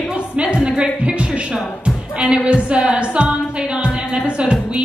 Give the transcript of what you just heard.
April Smith and the Great Picture Show. And it was a song played on an episode of We.